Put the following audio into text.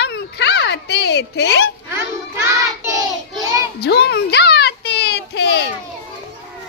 हम खाते थे, हम खाते थे, झूम जाते थे।